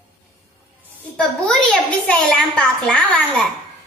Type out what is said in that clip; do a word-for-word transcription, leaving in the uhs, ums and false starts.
இப்ப பூரி எப்படி செய்யலாம் பார்க்கலாம் வாங்க.